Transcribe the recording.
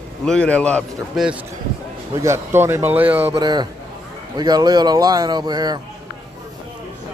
Look at that lobster bisque. We got Tony Malia over there. We got Leo the Lion over here.